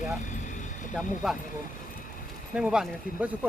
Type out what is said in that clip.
ยะประจำหมู่บ้านครับผม ในหมู่บ้านนี่ก็ถิ่มเบิดสุคน